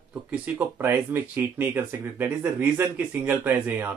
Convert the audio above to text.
तो किसी को प्राइस में चीट नहीं कर सकते। That is the reason की सिंगल प्राइस है यहाँ।